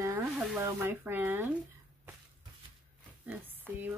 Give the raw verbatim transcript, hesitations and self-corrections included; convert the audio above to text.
Hello, my friend. Let's see what